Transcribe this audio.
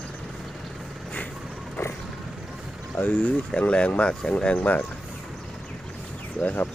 เออแข็งแรงมากแข็งแรงมาก สวยครับ